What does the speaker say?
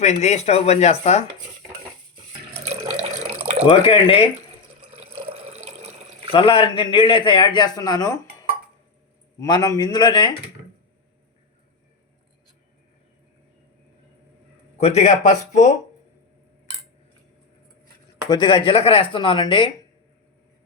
అయిపోయింది, స్టవ్ బంద్ చేస్తా. ఓకే అండి, చల్లారింది. నీళ్ళైతే యాడ్ చేస్తున్నాను. మనం ఇందులోనే కొద్దిగా పసుపు, కొద్దిగా జీలకర్ర వేస్తున్నానండి.